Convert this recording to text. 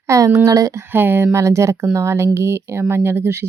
നിങ്ങൾ മലഞ്ചരക്കുന്നോ അല്ലെങ്കിൽ മഞ്ഞൾ കൃഷി.